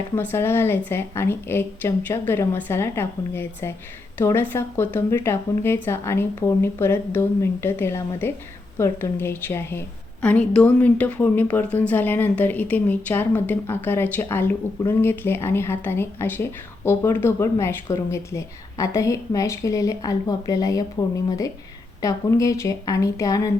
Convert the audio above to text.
मसाला घालायचा आहे आणि 1 चमचा गरम मसाला टाकून घ्यायचा आहे. थोडासा कोथिंबीर टाकून घ्यायचा आणि फोडणी परत 2 मिनटं तेलामध्ये परतून घ्यायची आहे. आणि 2 मिनटं फोडणी परतून झाल्यानंतर इथे मी 4 मध्यम आकाराचे आलू उकडून घेतले आणि हाताने असे ओबडधोबड मॅश करून घेतले. आता हे मॅश केलेले आलू आपल्याला या फोडणीमध्ये टाकून घ्यायचे आणि त्यानंतर.